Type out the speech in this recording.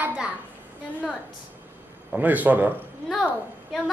You're not. I'm not his father. No, you're.